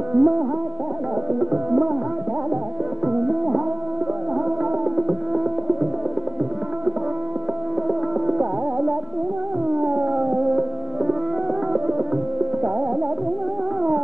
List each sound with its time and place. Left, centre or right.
0.1 s music: centre
3.1 s music: centre
4.9 s music: centre
8.3 s music: centre